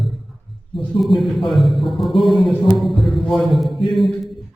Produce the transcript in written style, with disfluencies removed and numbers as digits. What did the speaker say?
Наступне питання про продовження сроку перебування дитини.